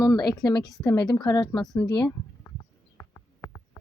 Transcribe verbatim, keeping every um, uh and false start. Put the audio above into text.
Onu da eklemek istemedim karartmasın diye.